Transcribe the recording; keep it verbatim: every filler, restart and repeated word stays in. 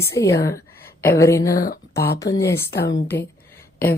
యేసయ్య ఎవరైనా పాపం చేస్తూ ఉంటే.